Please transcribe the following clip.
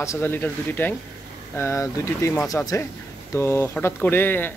5000 litre দুটি tank, দুটিতেই মাছ আছে। তো হঠাৎ করে